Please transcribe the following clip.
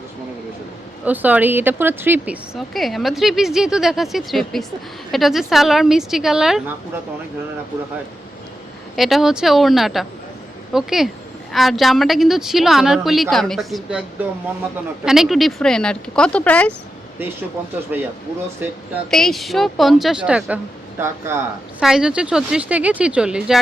মনে করে। ও সরি, এটা পুরো থ্রি পিস। ওকে, আমরা থ্রি পিস যেহেতু দেখাচ্ছি, থ্রি পিস। এটা হচ্ছে সালোয়ার, মিষ্টি কালার। নাপুরা তো অনেক ধরনের নাপুরা হয়। এটা হচ্ছে ওড়নাটা। ওকে, আর জামাটা কিন্তু ছিল আনারকলি কামিজ। কিন্তু একদম মন মাতানো একটা। মানে একটু ডিফারেন্ট আর কি। কত প্রাইস? 2350 ভাইয়া, পুরো সেটটা। 2350 টাকা। টাকা। সাইজ হচ্ছে 36 থেকে 46। যার।